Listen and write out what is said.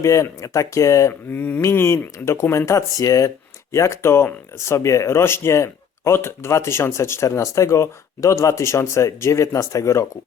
Takie mini dokumentacje, jak to sobie rośnie od 2014 do 2019 roku.